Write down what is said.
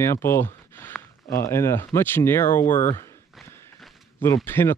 Example, and a much narrower little pinnacle.